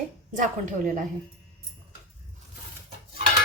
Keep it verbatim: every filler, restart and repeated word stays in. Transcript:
झाकून ठेवलेलं आहे.